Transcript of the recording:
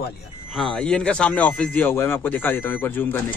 ग्वालियर। हाँ, ये इनका सामने ऑफिस दिया हुआ है, मैं आपको दिखा देता हूँ एक बार जूम करने।